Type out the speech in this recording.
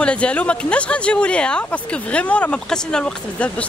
ديالو ما كناش غنجيبو ليها parce que vraiment راه ما بقاش لنا الوقت بزاف باش.